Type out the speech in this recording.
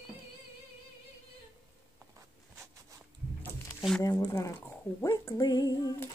And then we're going to quickly